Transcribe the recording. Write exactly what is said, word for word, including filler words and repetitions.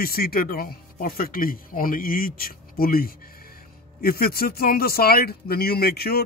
Seated perfectly on each pulley. If it sits on the side, then you make sure.